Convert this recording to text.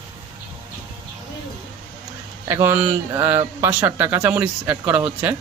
এখন 5-7টা কাঁচামরিচ অ্যাড করা হচ্ছে।